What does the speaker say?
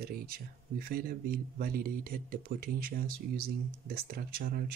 Literature. We further validated the potentials using the structural.